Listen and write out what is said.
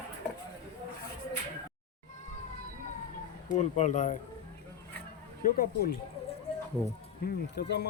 पूल पडलाय. ह्यो का पूल? हो. त्याचा.